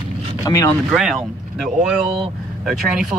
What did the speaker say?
I mean, on the ground. No oil, no tranny fluid.